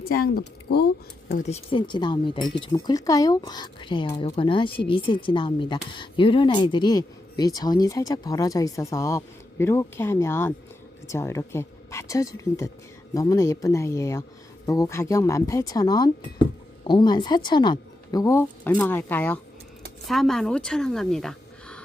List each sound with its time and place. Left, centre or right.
0.0 s speech: left
1.7 s speech: centre